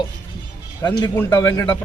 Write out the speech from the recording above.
Kandikunta Venkata.